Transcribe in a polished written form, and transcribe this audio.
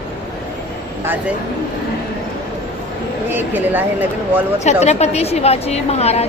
आज हे केलेलं आहे नवीन वॉलवर. छत्रपती शिवाजी महाराज.